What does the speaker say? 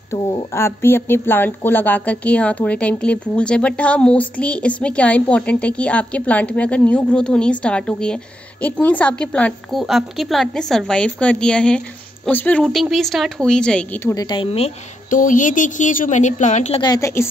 तो आप भी अपने प्लांट को लगा करके हाँ थोड़े टाइम के लिए भूल जाए, बट हाँ मोस्टली इसमें क्या इंपॉर्टेंट है कि आपके प्लांट में अगर न्यू ग्रोथ होनी स्टार्ट हो गई है, it means आपके प्लांट ने सर्वाइव कर दिया है, उस पर रूटिंग भी स्टार्ट हो ही जाएगी थोड़े टाइम में। तो ये देखिए जो मैंने प्लांट लगाया था।